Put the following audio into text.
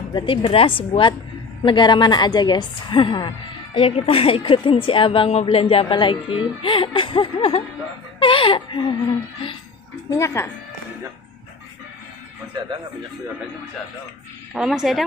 Berarti beras buat negara mana aja guys. Ayo kita ikutin si abang mau belanja apa lagi. Minyak kak? Minyak. Masih ada nggak minyak? Kayaknya masih ada. Kalau masih ada.